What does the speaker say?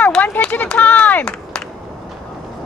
One pitch at a time.